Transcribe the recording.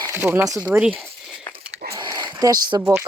Бо в нас у дворі теж собака.